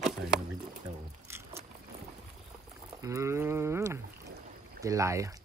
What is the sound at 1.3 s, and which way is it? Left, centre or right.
Vehicle, centre.